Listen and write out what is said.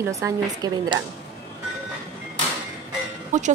Y los años que vendrán. Muchos.